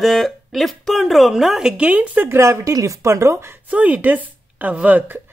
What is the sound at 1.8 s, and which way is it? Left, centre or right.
Speech, right.